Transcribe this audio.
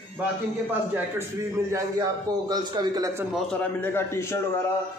बाकी इनके पास जैकेट्स भी मिल जाएंगे आपको, गर्ल्स का भी कलेक्शन बहुत सारा मिलेगा, टी शर्ट वगैरह।